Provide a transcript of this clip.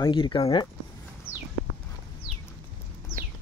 வாங்கியிருக்காங்க.